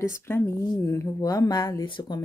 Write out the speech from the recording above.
Pra mim. Eu vou amar ler seu comentário.